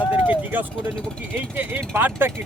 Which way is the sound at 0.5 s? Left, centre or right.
Right.